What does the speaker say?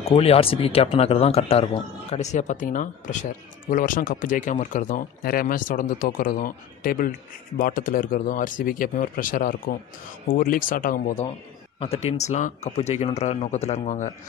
கோலி ஆர்சிபிக்கு captain ஆகிறது தான் கரெக்டாக இருக்கும். கடைசியாக பார்த்தீங்கன்னா ப்ரெஷர். இவ்வளோ வருஷம் கப்பு ஜெயிக்காமல் இருக்கிறதும், நிறையா மேட்ச் தொடர்ந்து தோக்கிறதும், டேபிள் பாட்டத்தில் இருக்கிறதும் ஆர்சிபிக்கு எப்பவுமே ஒரு ப்ரெஷராக இருக்கும். ஒவ்வொரு லீக் ஸ்டார்ட் ஆகும்போதும் மற்ற டீம்ஸ்லாம் கப்பு ஜெயிக்கணுன்ற நோக்கத்தில் இறங்குவாங்க.